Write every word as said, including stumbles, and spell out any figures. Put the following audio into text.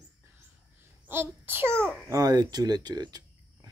ആ, ലച്ചു ലച്ചു ലച്ചു.